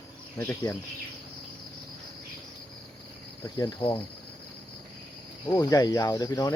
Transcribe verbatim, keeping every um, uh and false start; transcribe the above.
ไม้ตะเคียน ตะเคียนทอง โอ้ใหญ่ยาวเลยพี่น้อง